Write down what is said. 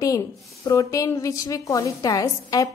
Protein which we call it as.